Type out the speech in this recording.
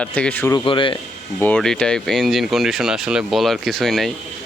থেকে শুরু করে body type, engine condition আসলে বলার কিছুই নেই।